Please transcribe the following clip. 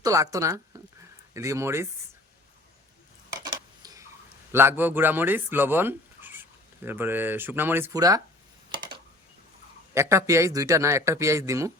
তো লাগতো না। এদিকে মরিচ লাগবো, গুঁড়া মরিচ, লবণ, তারপরে শুকনা মরিচ পুরা, একটা পেঁয়াজ, দুইটা না, একটা পেঁয়াজ দিমু।